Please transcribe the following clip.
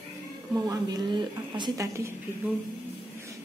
Mau ambil apa sih tadi? Bingung.